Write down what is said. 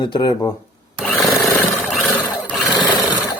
Не треба.